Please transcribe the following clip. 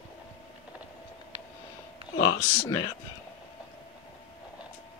Oh, snap.